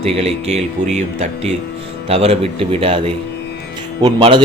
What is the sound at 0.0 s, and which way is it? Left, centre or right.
A man's voice, right.